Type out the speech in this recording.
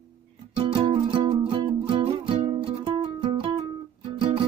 (no speech)